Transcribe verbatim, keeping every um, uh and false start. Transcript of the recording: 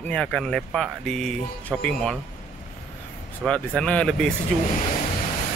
Ni akan lepak di shopping mall sebab di sana lebih sejuk.